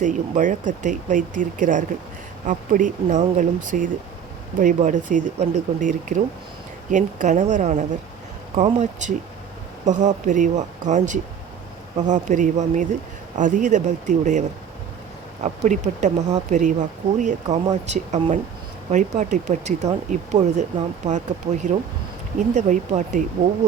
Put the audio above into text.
செய்யும் வழக்கத்தை வைத்திருக்கிறார்கள். அப்படி நாங்களும் செய்து வழிபாடு செய்து வந்து கொண்டிருக்கிறோம். என் கணவரானவர் காமாட்சி மகா பெரியவா, காஞ்சி மகா பெரியவா மீது அதீத பக்தி உடையவர். அப்படிப்பட்ட மகா பெரியவா கூறிய காமாட்சி அம்மன் வழிபாட்டை பற்றி தான் இப்பொழுது நாம் பார்க்க போகிறோம். இந்த வழிபாட்டை ஒவ்வொரு